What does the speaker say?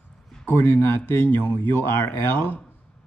Kunin natin yung URL.